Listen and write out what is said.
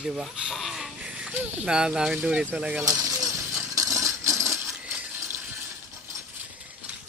দিবা। না না, আমি দূরে চলে গেলাম।